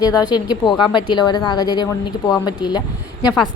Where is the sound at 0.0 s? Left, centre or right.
Centre.